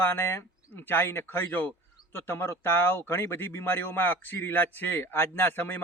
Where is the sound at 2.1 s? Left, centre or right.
Left.